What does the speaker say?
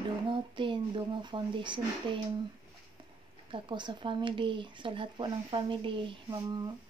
Dungaw Team, Dungaw Foundation Team, Kakosa Family, sa lahat po ng family, Ma'am.